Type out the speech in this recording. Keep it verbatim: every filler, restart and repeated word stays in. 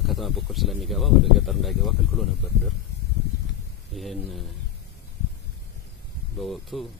ከተማ በኩል ስለሚገባ ወደ ገጠር እንዳይገባ ከልክሎ ነበር ደርግ። ይህን በወቅቱ።